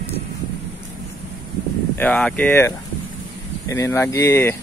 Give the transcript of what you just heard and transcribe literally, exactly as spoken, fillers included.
Ya, akhir. Ini lagi.